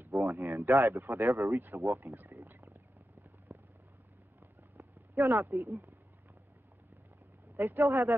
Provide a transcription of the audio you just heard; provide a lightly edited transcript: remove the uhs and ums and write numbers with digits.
Born here and die before they ever reach the walking stage. You're not beaten. They still have that.